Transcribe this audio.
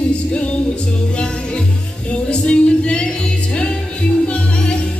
Going so right, noticing the days hurrying by.